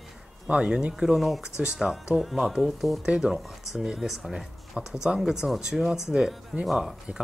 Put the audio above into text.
ユニクロの靴下と同等程度の厚みですかね。登山靴の中厚手にはいか